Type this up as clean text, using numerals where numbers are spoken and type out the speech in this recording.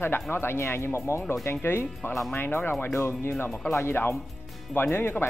Thể đặt nó tại nhà như một món đồ trang trí hoặc là mang nó ra ngoài đường như là một cái loa di động. Và nếu như các bạn